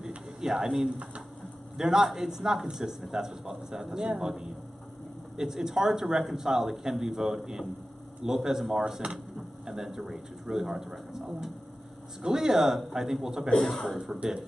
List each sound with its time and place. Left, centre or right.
0.4 s a man's voice: centre
10.0 s a man's voice: right
13.6 s a man's voice: centre